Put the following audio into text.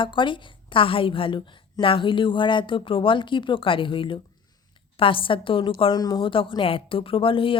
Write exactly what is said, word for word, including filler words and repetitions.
করে তাহাই ভালো, না হইলে উহারা এত প্রবল কি প্রকারে হইল? পাশ্চাত্য অনুকরণ মোহ তখন এত প্রবল হইয়া।